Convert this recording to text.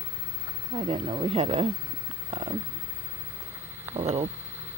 I didn't know we had a little